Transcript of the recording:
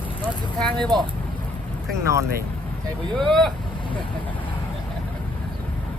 นอนสุดทางเลยบ่ เพิ่งนอนเอง ใช่บ่เยอะ